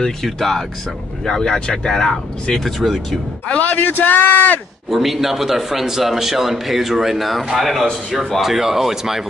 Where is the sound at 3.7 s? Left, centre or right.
Left.